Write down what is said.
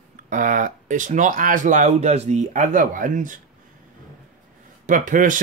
It's not as loud as the other ones, but